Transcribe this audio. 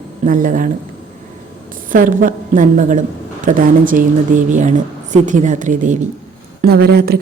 നല്ലതാണ്. സർവ നന്മകളും പ്രദാനം ചെയ്യുന്ന ദേവിയാണ് സിദ്ധിദാത്രി ദേവി. നവരാത്രി.